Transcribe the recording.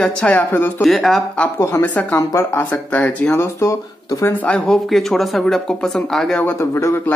अच्छा ऐप है दोस्तों, ये ऐप आपको हमेशा काम पर आ सकता है। जी हाँ दोस्तों, तो friends I hope कि ये छोटा सा वीडियो आपको पसंद आ गया होगा। तो वीडियो को एक